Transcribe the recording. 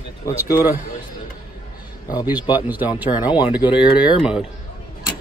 Let's go to, oh, these buttons don't turn. I wanted to go to air-to-air mode.